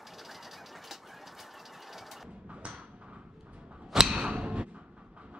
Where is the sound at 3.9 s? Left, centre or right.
Centre.